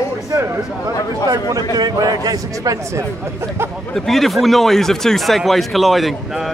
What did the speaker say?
I just don't want to do it where it gets expensive. The beautiful noise of two Segways colliding.